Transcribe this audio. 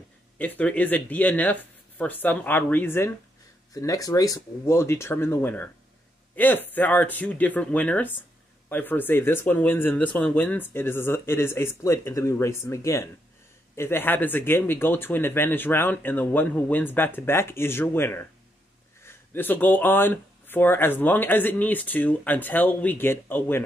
If there is a DNF for some odd reason, the next race will determine the winner. If there are two different winners, like for say this one wins and this one wins, it is a split and then we race them again. If it happens again, we go to an advantage round and the one who wins back-to-back is your winner. This will go on for as long as it needs to until we get a winner.